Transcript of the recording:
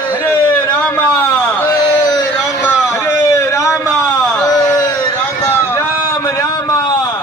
Hare Rama Hare Rama Rama Rama.